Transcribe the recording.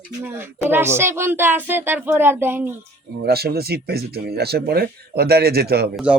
না, রাজশাহী পর্যন্ত আছে, তারপর আর দেয়নি। রাজশাহীতে সিট পাইছো তুমি, রাজশাহীর পরে আবার দাঁড়িয়ে যেতে হবে।